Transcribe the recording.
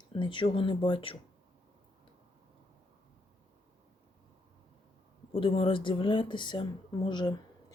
Нічого не бачу. Будемо роздивлятися, може.